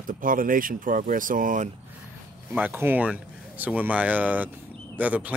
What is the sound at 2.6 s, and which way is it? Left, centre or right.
Speech, right.